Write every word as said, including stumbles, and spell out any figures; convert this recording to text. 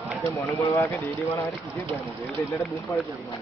કે મનુ મળવા કે ડેડી વાળા હારે કીધે ભાઈ એટલે બૂમ પાડે છે.